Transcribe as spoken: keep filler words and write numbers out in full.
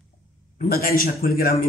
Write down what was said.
Magari c'è quel grammo.